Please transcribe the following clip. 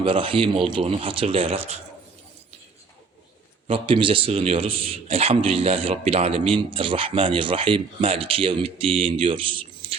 Ve Rahim olduğunu hatırlayarak Rabbimize sığınıyoruz. Elhamdülillahi Rabbil Alemin, Errahmanirrahim, Maliki Yevmiddin diyoruz.